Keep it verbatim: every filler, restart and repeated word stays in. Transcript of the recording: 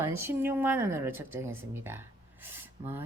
십육만 원으로 책정했습니다. 뭐.